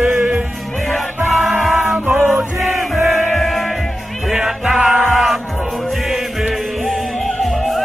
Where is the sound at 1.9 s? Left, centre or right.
Right.